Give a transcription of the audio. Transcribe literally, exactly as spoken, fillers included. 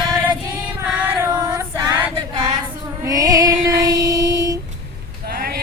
અરજી મારો સાધકા સુણે નહીં.